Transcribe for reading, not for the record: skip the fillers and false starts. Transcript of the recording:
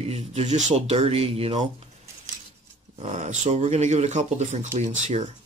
They're just so dirty, you know. So we're going to give it a couple different cleans here.